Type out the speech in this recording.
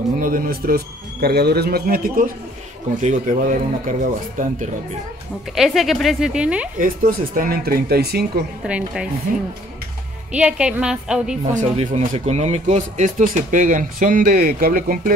Con uno de nuestros cargadores magnéticos, como te digo, te va a dar una carga bastante rápida. Okay. ¿Ese qué precio tiene? Estos están en 35. 35. Y aquí hay más audífonos. Más audífonos económicos. Estos se pegan, son de cable completo.